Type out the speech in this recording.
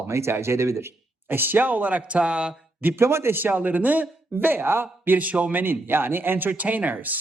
Almayı tercih edebilir. Eşya olarak da diplomat eşyalarını veya bir şovmenin, yani entertainers.